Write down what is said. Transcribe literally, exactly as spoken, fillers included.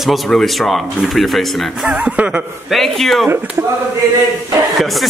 It smells really strong when you put your face in it. Thank you. Welcome, David. This is